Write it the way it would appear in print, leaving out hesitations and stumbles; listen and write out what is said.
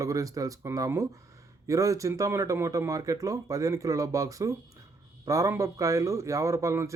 గురించి తెలుసుకుందాము. ఈరోజు చింతామణి టమోటా మార్కెట్లో 15 కిలోల బాక్సు ప్రారంభ కాయలు 50 రూపాయల నుంచి.